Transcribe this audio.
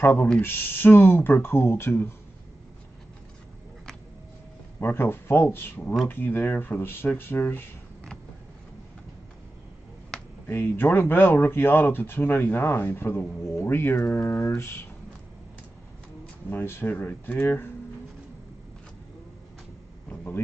Probably super cool too. Markelle Fultz, rookie there for the Sixers. A Jordan Bell rookie auto to 299 for the Warriors. Nice hit right there. I believe.